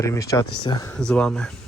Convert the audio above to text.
Переміщатися з вами.